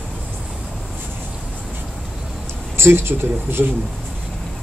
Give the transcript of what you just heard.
Цих чотирьох вже немає.